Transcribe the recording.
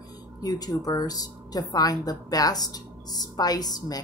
YouTubers to find the best spice mix.